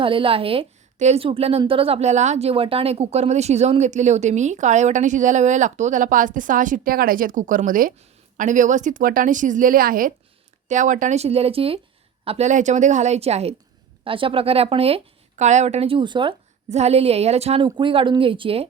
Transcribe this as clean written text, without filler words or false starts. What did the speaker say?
झालेलं आहे. तेल सुटल्यानंतरच आपल्याला जे वटाणे कुकरमध्ये शिजवून घेतलेले होते मी, काळे वटाणे शिजायला वेळ लागतो, त्याला 5 ते 6 शिट्ट्या काढायच्या आहेत कुकरमध्ये आणि व्यवस्थित वटाणे शिजलेले आहेत. त्या वटाणे शिजलेल्याची आपल्याला ह्याच्यामध्ये घालायची आहेत. अशा प्रकारे आपण हे काळ्या वाटाण्याची उसळ झालेली आहे. याला छान उकळी काढून घ्यायची आहे.